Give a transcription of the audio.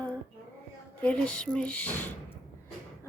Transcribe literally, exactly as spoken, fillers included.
Gelişmiş.